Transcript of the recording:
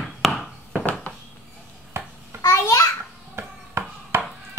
Oh yeah.